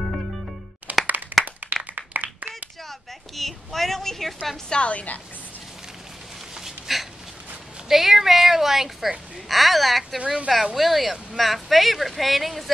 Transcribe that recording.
Good job, Becky. Why don't we hear from Sally next? Dear Mayor Langford, I like the room by William. My favorite painting is